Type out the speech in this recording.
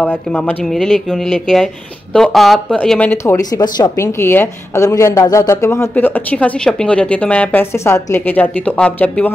हुआ है कि मामा जी मेरे लिए क्यों नहीं लेके आए। तो आप ये मैंने थोड़ी सी बस शॉपिंग की है, अगर मुझे अंदाज़ा होता कि वहाँ पे तो अच्छी खासी शॉपिंग हो जाती है तो मैं पैसे साथ लेके जाती। तो आप जब भी वहाँ